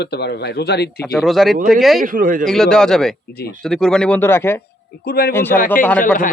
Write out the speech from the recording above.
করতে পারবে ভাই রোজার ঈদ থেকে। আচ্ছা, রোজার ঈদ থেকেই শুরু হয়ে যাবে। এগুলো দেওয়া যাবে। জি। যদি কুরবানি বন্ধ রাখে। কুরবানি পর্যন্ত রাখে ইনশাআল্লাহ তো 100%।